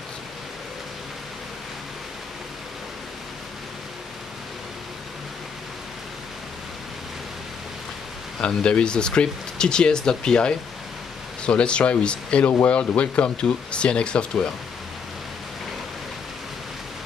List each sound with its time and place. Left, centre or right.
8.4 s speech: left